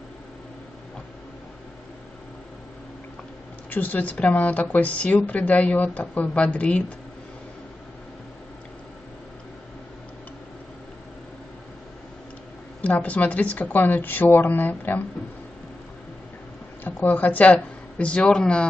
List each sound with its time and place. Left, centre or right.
3.7 s speech: left
12.8 s speech: left
16.8 s speech: left